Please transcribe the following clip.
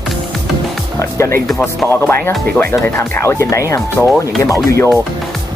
Trên Store có bán á, thì các bạn có thể tham khảo ở trên đấy ha, một số những cái mẫu yo-yo.